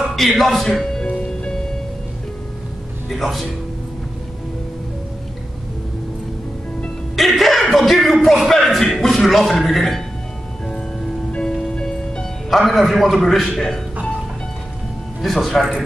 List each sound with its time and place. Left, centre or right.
0.4 s a man's voice: centre
1.0 s music: centre
3.1 s a man's voice: centre
7.2 s speech: centre
11.6 s music: centre
12.4 s a man's voice: centre
15.2 s a man's voice: centre